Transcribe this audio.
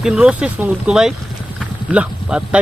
Kinrosis mangud ko bay. Lah, patay.